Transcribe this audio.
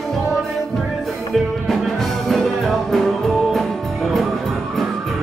One in prison doing time without parole. No one.